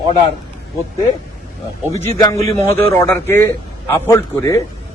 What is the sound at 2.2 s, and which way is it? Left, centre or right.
A man's voice, centre.